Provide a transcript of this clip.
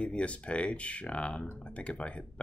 Previous page, I think if I hit